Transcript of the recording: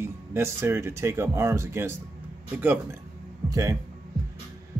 Necessary to take up arms against the government. Okay.